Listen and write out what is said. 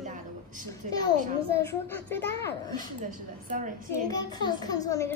大的是最大的。对，我们在说最大的。是的，是的，sorry，应该看错那个。